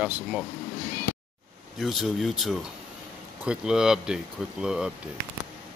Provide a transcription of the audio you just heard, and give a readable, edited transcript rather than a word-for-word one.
Y'all some more. YouTube. Quick little update, quick little update.